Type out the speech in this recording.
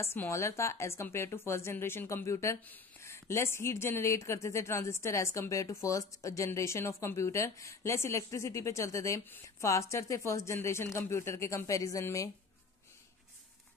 Smaller था as compare to first generation computer. Less heat generate करते थे transistor as compare to first generation of computer. Less electricity पे चलते थे, faster थे first generation computer के comparison में।